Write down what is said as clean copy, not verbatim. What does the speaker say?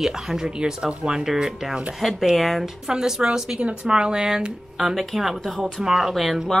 100 Years of Wonder down the headband. From this row, speaking of Tomorrowland, they came out with the whole Tomorrowland